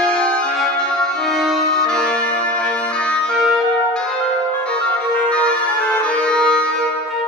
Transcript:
(no speech)